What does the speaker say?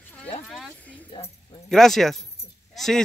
Ya. Gracias. Sí.